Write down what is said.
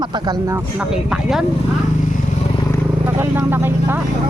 Matagal na nakita yan. Tagal nang nakita.